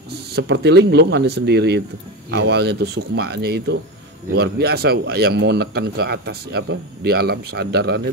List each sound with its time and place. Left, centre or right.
0.1 s speech: right